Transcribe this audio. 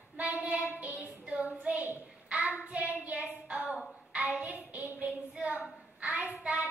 My name is Tường Vi. I'm 10 years old. I live in Bình Dương. I study.